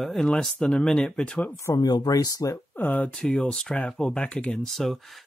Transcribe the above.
in less than a minute from your bracelet to your strap or back again. So